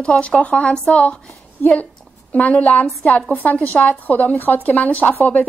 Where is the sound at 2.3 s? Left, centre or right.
Left.